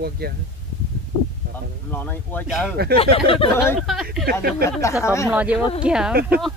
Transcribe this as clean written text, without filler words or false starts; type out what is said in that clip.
Ua kia. Lò này ua chờ. Có lò gì ua kia.